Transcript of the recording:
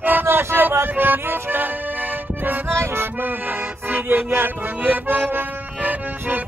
У нашего крылечка, ты знаешь, мама, сиреняту не рву.